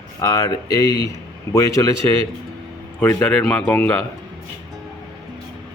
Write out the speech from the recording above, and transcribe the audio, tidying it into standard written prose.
আর এই বয়ে চলেছে হরিদ্বারের মা গঙ্গা।